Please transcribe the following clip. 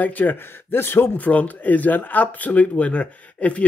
Lecture. This Homefront is an absolute winner. If you